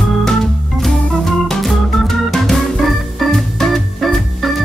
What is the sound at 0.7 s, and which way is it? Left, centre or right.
Organ, centre.